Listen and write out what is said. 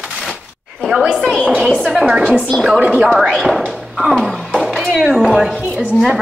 They always say in case of emergency, go to the RA. Oh, ew, he is never.